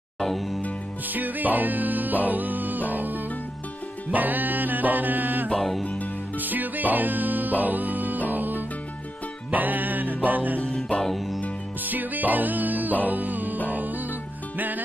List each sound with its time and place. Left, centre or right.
0.2 s music: centre
1.1 s music: right
5.6 s music: centre
6.4 s music: right
10.6 s music: left
11.0 s music: centre
11.8 s music: right